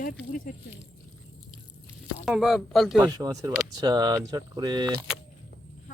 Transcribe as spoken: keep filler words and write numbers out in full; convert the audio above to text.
পাঁচশো মাছের বাচ্চা ঝট করে।